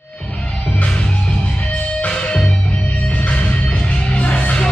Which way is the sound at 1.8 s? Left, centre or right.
Left.